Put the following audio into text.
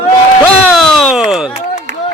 গোল।